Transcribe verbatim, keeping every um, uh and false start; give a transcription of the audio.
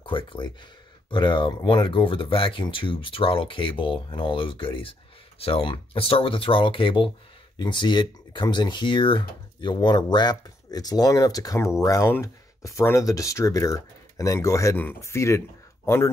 quickly. But um, I wanted to go over the vacuum tubes, throttle cable, and all those goodies. So um, let's start with the throttle cable. You can see it comes in here. You'll want to wrap, it's long enough to come around the front of the distributor and then go ahead and feed it underneath.